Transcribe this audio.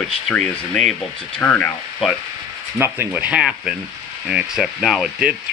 Switch 3 is enabled to turnout, but nothing would happen, and except now it did.